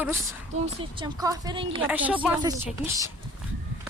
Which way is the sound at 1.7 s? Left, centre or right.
Centre.